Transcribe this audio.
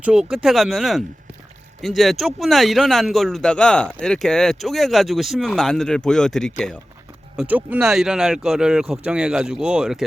저 끝에 가면은 이제 쪽분화 일어난 걸로다가 이렇게 쪼개 가지고 심은 마늘을 보여드릴게요. 쪽분화 일어날 거를 걱정해 가지고 이렇게.